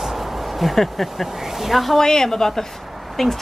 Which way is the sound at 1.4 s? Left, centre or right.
Centre.